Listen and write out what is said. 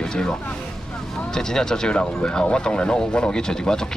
这无？这真正足少人有的吼，我当然拢我拢去揣一寡足。